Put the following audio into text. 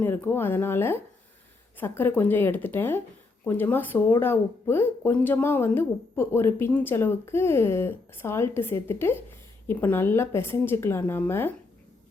இருக்கும். அதனால் சர்க்கரை கொஞ்சம் எடுத்துட்டேன். கொஞ்சமாக சோடா உப்பு, கொஞ்சமாக வந்து உப்பு, ஒரு பிஞ்சளவுக்கு சால்ட்டு சேர்த்துட்டு இப்போ நல்லா பிசைஞ்சிக்கலாம் நாம்.